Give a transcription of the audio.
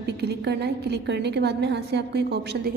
पे क्लिक करना है। क्लिक करने के बाद में यहाँ से आपको एक ऑप्शन दिख।